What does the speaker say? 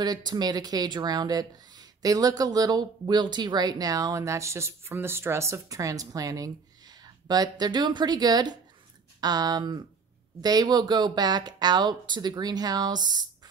A tomato cage around it. They look a little wilty right now, and that's just from the stress of transplanting, but they're doing pretty good. They will go back out to the greenhouse.